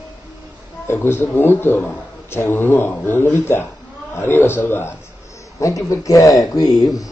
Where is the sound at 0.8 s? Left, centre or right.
Left.